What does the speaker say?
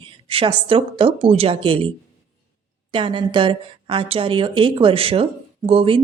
शास्त्रोक्त पूजा केली. त्यानंतर आचार्य एक वर्ष गोविंद.